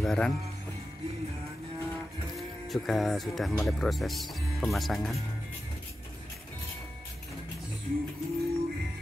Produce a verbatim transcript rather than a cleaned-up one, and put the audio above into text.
Juga sudah mulai proses pemasangan.